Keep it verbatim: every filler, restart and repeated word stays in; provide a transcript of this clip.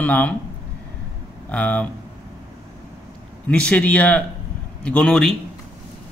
নাম নিসেরিয়া গনোরি।